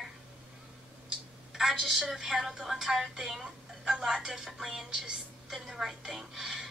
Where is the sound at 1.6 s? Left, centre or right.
Centre.